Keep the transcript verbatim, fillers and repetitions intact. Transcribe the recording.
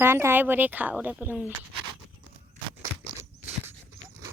การไทยบ่ได้เขาได้ปะลุง